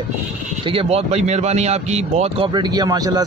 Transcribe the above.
ठीक है, बहुत भाई मेहरबानी आपकी, बहुत कोऑपरेट किया माशाल्लाह।